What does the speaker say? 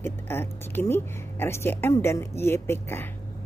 Cikini, RSCM, dan YPK.